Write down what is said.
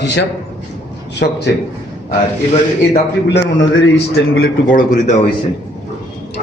হিসাব সবচেয়ে। আর এবারে এই দাপড়িগুলোর ওনাদের এই স্ট্যান্ডগুলো একটু বড় করে দেওয়া হয়েছে।